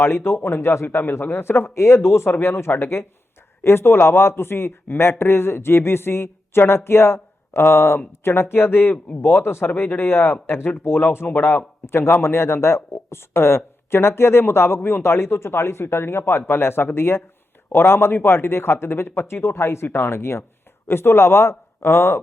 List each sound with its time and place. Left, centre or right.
0.0 s speech: left
0.9 s speech: left